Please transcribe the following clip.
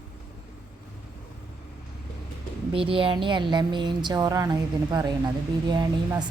ബിരിയാണി അല്ല, മീൻ ചോറാണ് ഇതിന് പറയണത്. ബിരിയാണി.